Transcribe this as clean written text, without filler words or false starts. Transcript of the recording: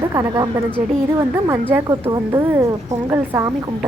கனகாம்பரம் செடி. இது வந்து மஞ்சள் கொத்து வந்து பொங்கல் சாமி கும்பிட்ட.